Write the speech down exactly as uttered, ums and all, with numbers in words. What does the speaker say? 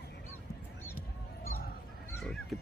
तो।